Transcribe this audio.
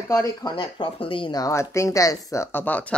I got it connect properly now. I think that's about